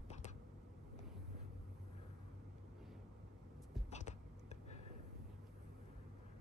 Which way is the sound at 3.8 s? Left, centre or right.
Centre.